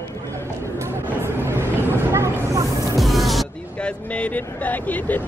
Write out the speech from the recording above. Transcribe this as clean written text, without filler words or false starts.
So these guys made it back into